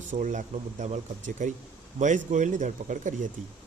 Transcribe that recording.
16 લાખનો મુદ્દામાલ કબજે કરી મહેશ ગોયલની ધરપકડ કરી હતી.